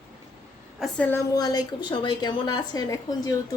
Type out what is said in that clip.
আসসালামু আলাইকুম, সবাই কেমন আছেন? এখন যেহেতু